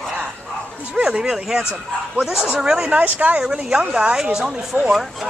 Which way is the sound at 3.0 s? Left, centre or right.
Right.